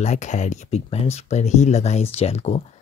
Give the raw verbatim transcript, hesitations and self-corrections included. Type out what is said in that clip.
Black head या pigments पर ही लगाएं इस जेल को।